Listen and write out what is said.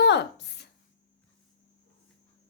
Cups.